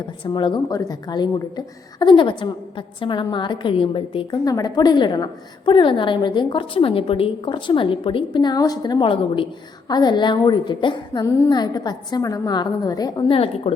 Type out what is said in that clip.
പച്ചമുളകും ഒരു തക്കാളിയും കൂടിയിട്ട് അതിന്റെ പച്ചമണം മാറിക്കഴിയുമ്പോഴത്തേക്കും നമ്മുടെ പൊടികളിടണം. പൊടികളെന്ന് പറയുമ്പോഴത്തേക്കും കുറച്ച് മഞ്ഞൾപ്പൊടി, കുറച്ച് മല്ലിപ്പൊടി, പിന്നെ ആവശ്യത്തിന് മുളക് പൊടി, അതെല്ലാം കൂടി ഇട്ടിട്ട് നന്നായിട്ട് പച്ചമണം മാറുന്നത് വരെ ഒന്ന് ഇളക്കി കൊടുക്കുക.